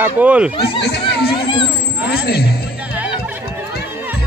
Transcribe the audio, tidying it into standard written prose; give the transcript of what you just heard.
Pul. SMP di sini terus. SD.